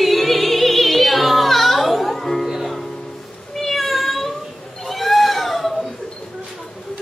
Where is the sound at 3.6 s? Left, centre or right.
Centre.